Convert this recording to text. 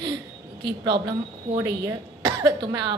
की प्रॉब्लम हो रही है। तो मैं आप।